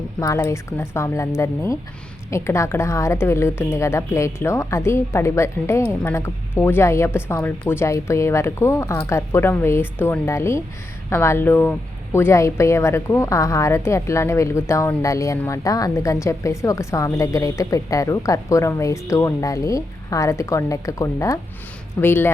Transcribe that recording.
మాల వేసుకున్న స్వాములందరినీ. ఇక్కడ అక్కడ హారతి వెలుగుతుంది కదా ప్లేట్లో, అది అంటే మనకు పూజ అయ్యప్ప స్వాముల పూజ అయిపోయే వరకు ఆ కర్పూరం వేస్తూ ఉండాలి. వాళ్ళు పూజ అయిపోయే వరకు ఆ హారతి అట్లానే వెలుగుతూ ఉండాలి అనమాట. అందుకని చెప్పేసి ఒక స్వామి దగ్గర అయితే పెట్టారు, కర్పూరం వేస్తూ ఉండాలి హారతి కొండెక్కకుండా. వీళ్ళే.